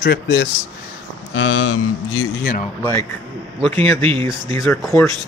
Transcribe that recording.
Strip this, you know, like looking at these are coursed.